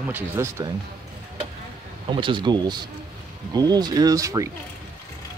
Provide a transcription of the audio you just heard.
How much is this thing? How much is Ghouls? Ghouls is free.